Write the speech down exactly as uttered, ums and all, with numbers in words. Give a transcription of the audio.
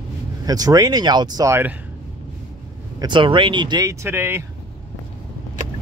It's raining outside. It's a rainy day today.